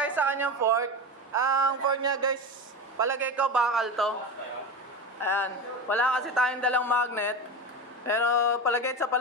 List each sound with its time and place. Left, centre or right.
0.0 s a woman's voice: centre
1.3 s a sound: centre
3.0 s a man's voice: centre
5.2 s a man's voice: centre